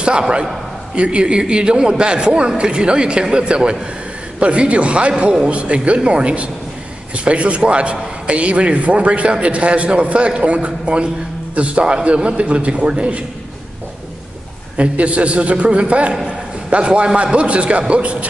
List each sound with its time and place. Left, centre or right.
0.9 s a man's voice: right
14.8 s a man's voice: right